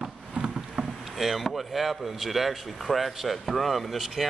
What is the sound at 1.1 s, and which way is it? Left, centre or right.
Speech, centre.